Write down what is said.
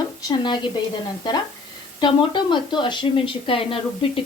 ಚೆನ್ನಾಗಿ ಬೇಯ್ದ ನಂತರ ಟೊಮೊಟೊ ಮತ್ತು ಹಸಿಮೆಣ್ಸಿಕಾಯಿನ ರುಬ್ಬಿಟ್ಟು.